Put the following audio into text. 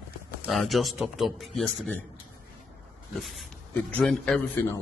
I just topped up yesterday. They drained everything out.